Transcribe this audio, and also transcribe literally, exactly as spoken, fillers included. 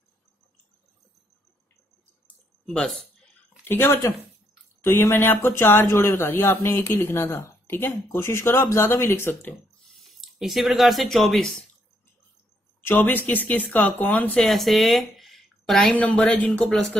बस। ठीक है बच्चों, तो ये मैंने आपको चार जोड़े बता दिए, आपने एक ही लिखना था। ठीक है, कोशिश करो आप ज्यादा भी लिख सकते हो। इसी प्रकार से चौबीस, चौबीस किस किस का, कौन से ऐसे प्राइम नंबर है जिनको प्लस कर।